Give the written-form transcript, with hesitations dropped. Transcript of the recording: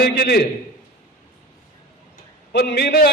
केली, पण मी नाही.